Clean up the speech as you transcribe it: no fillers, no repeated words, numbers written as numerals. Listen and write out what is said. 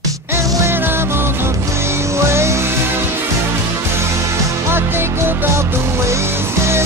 And when I'm on the freeway, I think about the ways.